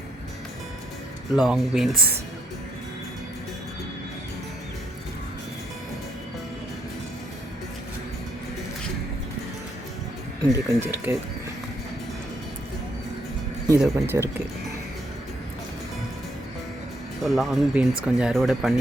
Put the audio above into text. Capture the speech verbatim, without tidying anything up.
Long beans இங்கே கொஞ்சம் இருக்குது, இது கொஞ்சம் இருக்குது. So long beans கொஞ்சம் அறுவடை பண்ணி.